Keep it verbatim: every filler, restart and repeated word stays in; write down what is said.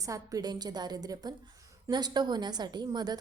सात पिढ्यांचे दारिद्र्य पण नष्ट होण्यासाठी मदत.